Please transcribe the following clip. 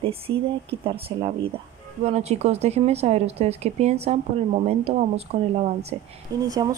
Decide quitarse la vida. Bueno chicos, déjenme saber ustedes qué piensan. Por el momento vamos con el avance. Iniciamos.